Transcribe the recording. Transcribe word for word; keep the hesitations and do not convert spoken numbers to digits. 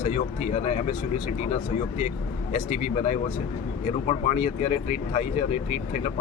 સહયોગથી અને એમએસ યુનિવર્સિટીના સહયોગથી એક એસટીપી બનાવ્યો છે. એનું પણ પાણી અત્યારે ટ્રીટ થાય છે અને ટ્રીટ થઈને.